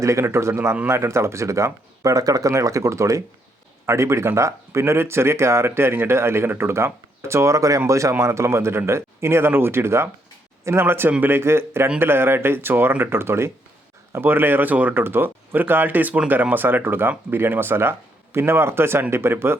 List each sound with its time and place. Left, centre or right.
0.0 s speech: right